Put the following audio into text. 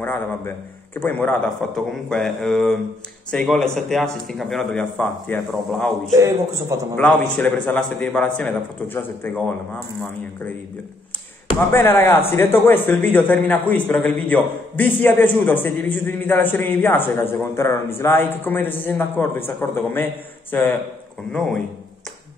Morata, vabbè. Che poi Morata ha fatto comunque 6 gol e 7 assist in campionato li ha fatti, però Vlahovic. Ma cosa ha fatto Morata? Vlahovic l'ha presa all'asse di riparazione ed ha fatto già 7 gol, mamma mia, incredibile. Va bene ragazzi, detto questo il video termina qui, spero che il video vi sia piaciuto. Se ti è piaciuto ti invito a lasciare mi piace, caso contrario un dislike, commenta se siete d'accordo o disaccordo con me, se con noi.